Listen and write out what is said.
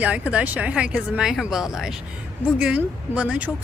Arkadaşlar, herkese merhabalar. Bugün bana çok